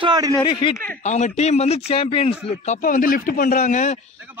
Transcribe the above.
Extraordinary hit. அவங்க team வந்து champions கப்பை வந்து லிஃப்ட் பண்றாங்க.